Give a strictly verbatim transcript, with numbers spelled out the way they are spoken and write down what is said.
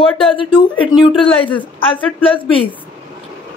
What does it do? It neutralizes acid plus base.